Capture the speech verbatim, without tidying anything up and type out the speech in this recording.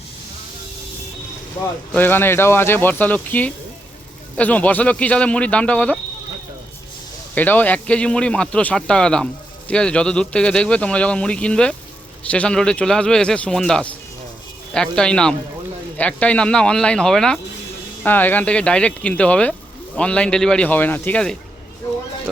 তো এখানে এটাও আছে বর্ষালক্ষ্মী। এ সুমন, বর্ষালক্ষ্মী চালের মুড়ির দামটা কত? এটাও এক কেজি মুড়ি মাত্র ষাট টাকা দাম, ঠিক আছে। যত দূর থেকে দেখবে তোমরা যখন মুড়ি কিনবে স্টেশন রোডে চলে আসবে, এসে সুমন দাস, একটাই নাম, একটাই নাম না, অনলাইন হবে না। হ্যাঁ, এখান থেকে ডাইরেক্ট কিনতে হবে, অনলাইন ডেলিভারি হবে না, ঠিক আছে।